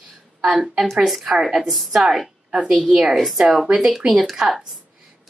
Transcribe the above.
Empress card at the start of the year. So with the Queen of Cups,